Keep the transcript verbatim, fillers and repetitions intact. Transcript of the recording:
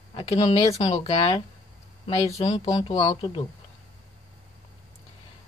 Aqui no mesmo lugar, mais um ponto alto duplo.